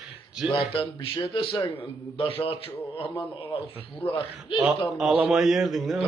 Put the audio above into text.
Zaten bir şey desen taş aç hemen vurar. Hiç tanımaz. Alamayı yerdin değil mi?